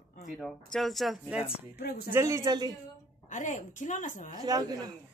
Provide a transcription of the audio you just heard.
चल, चल, let's. जल्दी, जल्दी। अरे, खिलाना सब। खिलाओ, खिलाओ।